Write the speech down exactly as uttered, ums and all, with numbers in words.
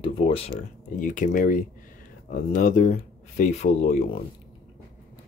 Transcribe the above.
Divorce her, and you can marry another faithful, loyal one.